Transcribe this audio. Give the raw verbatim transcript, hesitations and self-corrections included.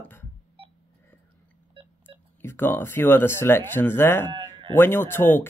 You've got a few other selections there. When you're talking,